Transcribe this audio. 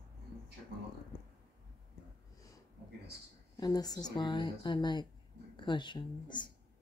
Check my locker. No, won't be necessary. And this is why I make cushions.